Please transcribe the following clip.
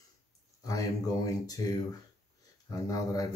I am going to, now that I've